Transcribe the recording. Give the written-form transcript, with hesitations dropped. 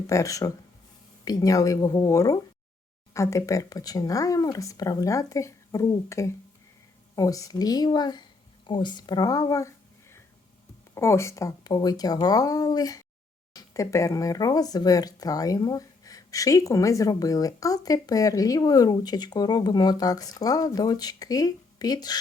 Першу підняли вгору, а тепер починаємо розправляти руки. Ось ліва, ось права. Ось так повитягали. Тепер ми розвертаємо. Шийку ми зробили. А тепер лівою ручечкою робимо отак складочки під